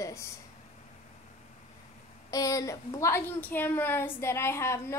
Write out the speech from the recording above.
This. And blogging cameras that I have no.